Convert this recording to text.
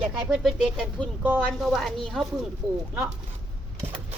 อยากให้เพิ่นไปเด็ดกันพุ่นก่อนเพราะว่าอันนี้เฮาเพิ่งปลูกเนาะ